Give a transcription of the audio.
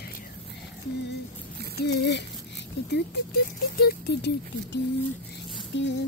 Do, do, do, do, do, do, do, do, do, do.